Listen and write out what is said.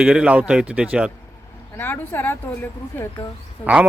वगैरे लावता येते त्याच्यात. आणि आडूसा राहतो, लेकरू खेळतं. आम्हाला.